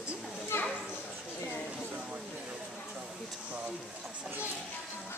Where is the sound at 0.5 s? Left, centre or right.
Left.